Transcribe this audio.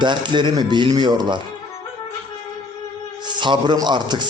Dertlerimi bilmiyorlar. Sabrım artık.